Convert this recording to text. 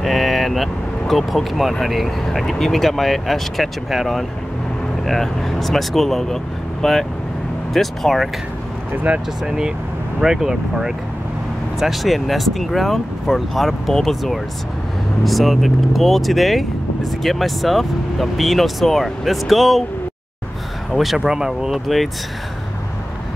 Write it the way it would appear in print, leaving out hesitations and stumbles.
And go Pokemon hunting. I even got my Ash Ketchum hat on. Yeah, it's my school logo. But this park is not just any regular park. It's actually a nesting ground for a lot of Bulbasaurs. So the goal today is to get myself the Venusaur. Let's go! I wish I brought my rollerblades.